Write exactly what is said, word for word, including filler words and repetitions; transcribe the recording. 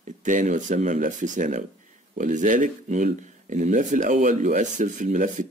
الثاني وتسمى ملف ثانوي. ولذلك نقول إن الملف الأول يؤثر في الملف.